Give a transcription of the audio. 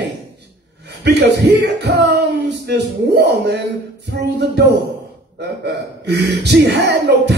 Because here comes this woman through the door. She had no